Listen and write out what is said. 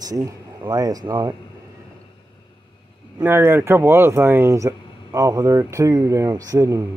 See, last night. Now I got a couple other things off of there too that I'm sitting.